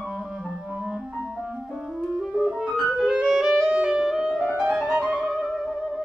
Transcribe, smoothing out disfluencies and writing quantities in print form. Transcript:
(no speech)